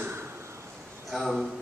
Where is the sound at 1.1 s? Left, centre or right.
Centre.